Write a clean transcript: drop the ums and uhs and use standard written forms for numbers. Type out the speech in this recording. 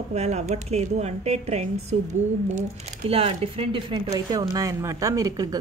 ఒకవేళ అవ్వట్లేదు అంటే ట్రెండ్స్, బూము ఇలా డిఫరెంట్ డిఫరెంట్ అయితే ఉన్నాయన్నమాట. మీరు ఇక్కడ.